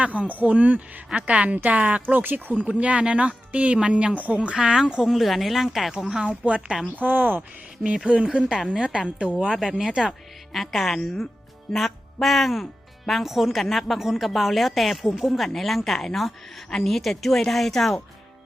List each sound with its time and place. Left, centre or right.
0.0 s speech: right
2.1 s speech: right; by 4.8 s centre
5.0 s a woman's voice: centre
6.1 s a woman's voice: centre
6.8 s speech: right
8.0 s a woman's voice: centre
10.5 s a woman's voice: centre